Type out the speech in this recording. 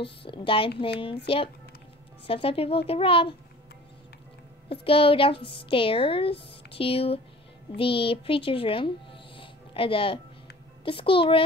Diamonds, yep. Stuff that people can rob. Let's go downstairs to the preacher's room, or the schoolroom.